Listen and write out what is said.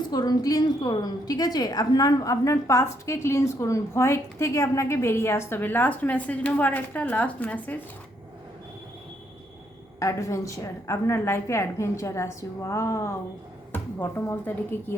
করুন, ক্লিনজ করুন, ঠিক আছে? আপনার পাস্টকে ক্লিনজ করুন, ভয় থেকে আপনাকে বেরিয়ে আসতে হবে। লাস্ট মেসেজ নেবো আর একটা last message. Adventure, আপনার লাইফে অ্যাডভেঞ্চার আসছে। Wow, bottom of the ডেকে কি?